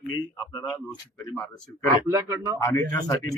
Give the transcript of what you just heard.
मी आपल्याला व्यवस्थितपणे मार्गदर्शन करेन. आपल्याकडनं आणि त्यासाठी.